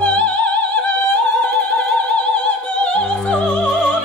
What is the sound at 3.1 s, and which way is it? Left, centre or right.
Music, centre.